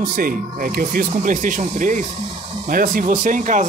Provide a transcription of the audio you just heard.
Não sei, é que eu fiz com o PlayStation 3, mas assim, você em casa.